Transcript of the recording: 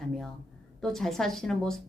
하며 또 잘 사시는 모습.